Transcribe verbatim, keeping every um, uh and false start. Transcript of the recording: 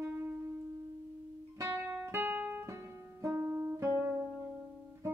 (no speech)